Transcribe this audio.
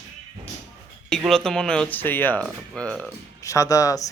এইগুলো তো মনে হচ্ছে সাদা।